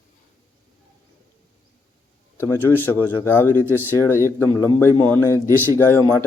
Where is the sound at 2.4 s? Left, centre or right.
Centre.